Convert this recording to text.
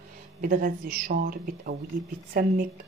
بتغذي الشعر، بتقويه، بتسمك.